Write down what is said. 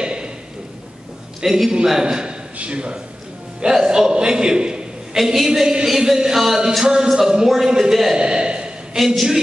In Igboland? Shiva. Yes, oh, thank you. And even the terms of mourning the dead. In Judaism,